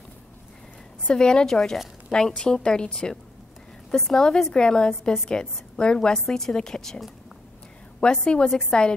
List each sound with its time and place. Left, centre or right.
1.0 s a woman's voice: centre
8.0 s a woman's voice: centre